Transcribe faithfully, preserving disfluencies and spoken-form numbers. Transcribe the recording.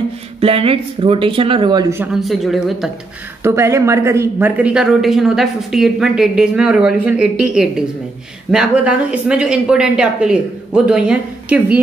Planets, rotation और revolution, उनसे जुड़े हुए तथ्य। तो पहले मरकरी, मरकरी का रोटेशन होता है अट्ठावन पॉइंट आठ डेज में और रिवॉल्यूशन अठासी डेज में। मैं आपको बता दूं इसमें जो इंपॉर्टेंट है आपके लिए वो दो ही हैं कि।